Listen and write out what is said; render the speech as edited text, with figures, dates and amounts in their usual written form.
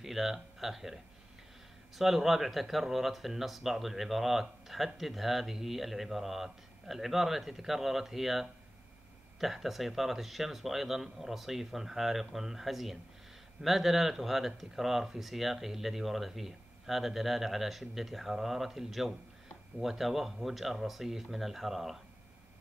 إلى آخره. السؤال الرابع: تكررت في النص بعض العبارات، حدد هذه العبارات. العبارة التي تكررت هي تحت سيطرة الشمس، وأيضا رصيف حارق حزين. ما دلالة هذا التكرار في سياقه الذي ورد فيه؟ هذا دلالة على شدة حرارة الجو وتوهج الرصيف من الحرارة.